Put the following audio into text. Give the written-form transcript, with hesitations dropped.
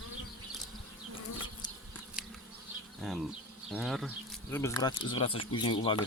M, R, żeby zwracać później uwagę.